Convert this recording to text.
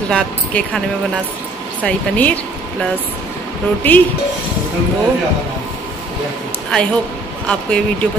रात के खाने में बना शाही पनीर प्लस रोटी। तो I hope आपको ये वीडियो।